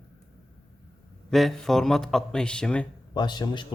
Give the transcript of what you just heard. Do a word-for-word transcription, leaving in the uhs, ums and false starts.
Ve format atma işlemi başlamış.